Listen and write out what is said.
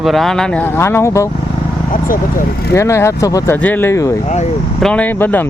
બરાબર. આનો શું ભાવ? 750 રૂપિયા. એનો 750, જે લેવી હોય. હા, એ. ત્રણેય બદામ.